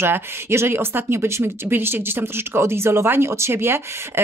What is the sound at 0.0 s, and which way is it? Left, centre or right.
Speech, right.